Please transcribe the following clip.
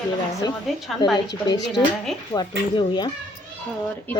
मिक्सरमध्ये छान बारीक तर याची पेस्ट करून घेणार आहे. वाटून घेऊया. तर.